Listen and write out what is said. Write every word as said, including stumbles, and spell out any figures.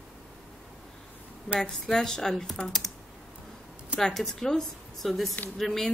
backslash alpha, brackets close. So this remains.